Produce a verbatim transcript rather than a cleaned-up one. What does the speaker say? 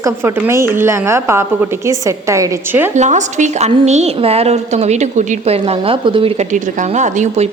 கம்ஃபர்ட்டுமே இல்லைங்க. பாப்பு குட்டிக்கு செட் ஆயிடுச்சு. லாஸ்ட் வீக் அண்ணி வேற ஒருத்தவங்க வீட்டுக்கு கூட்டிகிட்டு போயிருந்தாங்க. புது வீடு கட்டிட்டு இருக்காங்க. அதையும் போய்.